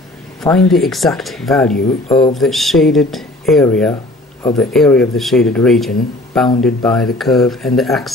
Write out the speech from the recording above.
Find the exact value of the shaded area of the area of the shaded region bounded by the curve and the axis.